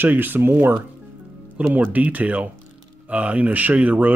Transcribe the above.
Show you some more, a little more detail. You know, show you the rotor.